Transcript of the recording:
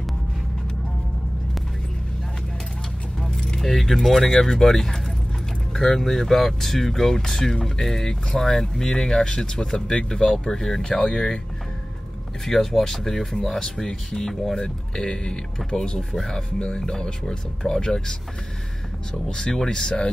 Hey, good morning everybody. Currently about to go to a client meeting. Actually, it's with a big developer here in Calgary. If you guys watched the video from last week, he wanted a proposal for $500,000 worth of projects. So we'll see what he says.